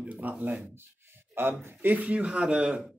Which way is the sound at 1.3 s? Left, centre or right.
Right.